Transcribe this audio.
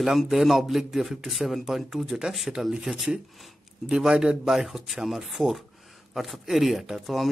দিলাম, দেন অবলিক দিয়ে 57.2 যেটা সেটা লিখেছি, ডিভাইডেড বাই হচ্ছে আমার 4, অর্থাৎ এরিয়াটা। তো আমি